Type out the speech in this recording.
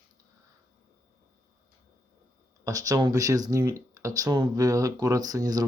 A czemu by akurat sobie nie zrobić?